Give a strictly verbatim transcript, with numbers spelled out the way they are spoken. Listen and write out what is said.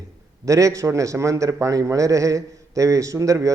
દરેક છોડને સમાંતર પાણી મળી રહે તેવી સુંદર.